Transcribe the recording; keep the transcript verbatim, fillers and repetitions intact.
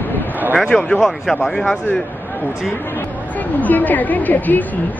没关系，我们就晃一下吧，因为它是古迹。先榨干蔗汁。